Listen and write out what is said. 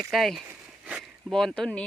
ใกล้ๆบอนต้นนี้